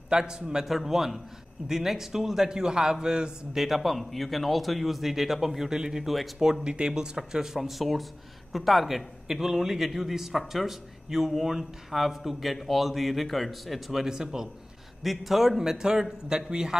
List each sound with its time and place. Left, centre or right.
0.1 s a man's voice: right
0.7 s a man's voice: centre
3.5 s a man's voice: centre
6.0 s speech: centre
6.6 s speech: right; by 14.0 s centre
14.0 s a man's voice: centre
15.0 s a man's voice: centre